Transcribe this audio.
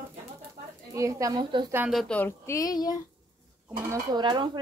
Y estamos tostando tortillas. Como nos sobraron.